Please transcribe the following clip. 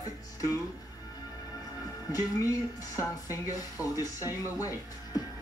To give me something of the same weight.